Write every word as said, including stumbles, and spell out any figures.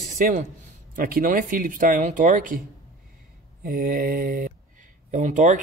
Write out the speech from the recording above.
Sistema. Aqui não é Phillips, tá? É um torque. É, é um torque.